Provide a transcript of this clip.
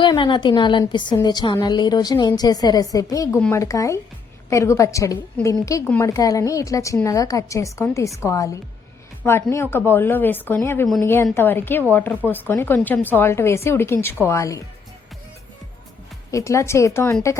ఏమైనా తినాలనిపిస్తుంది ఛానల్. ఈరోజు నేను చేసే రెసిపీ గుమ్మడికాయ పెరుగు పచ్చడి. దీనికి గుమ్మడికాయలని ఇట్లా చిన్నగా కట్ చేసుకొని తీసుకోవాలి. వాటిని ఒక బౌల్లో వేసుకొని అవి మునిగేంత వరకు వాటర్ పోసుకొని కొంచెం సాల్ట్ వేసి ఉడికించుకోవాలి. ఇట్లా చేతో అంటే.